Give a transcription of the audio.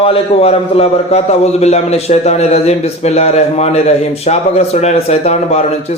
అలైకుం వరహమతుల్లాహి వబరకాతుహు. అఊజు బిల్లాహి మినష్ షైతానిర్ రజీం. బిస్మిల్లాహిర్ రహమానిర్ రహీం. శాపగ్రస్తుడైన సైతాను బారి నుంచి,